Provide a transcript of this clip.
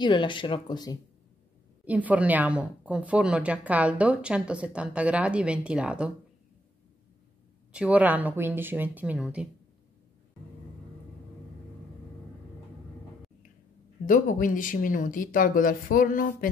Io le lascerò così. Inforniamo con forno già caldo, 170 gradi ventilato. Ci vorranno 15-20 minuti. Dopo 15 minuti tolgo dal forno.